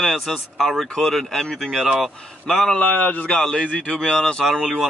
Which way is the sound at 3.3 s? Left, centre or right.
Centre.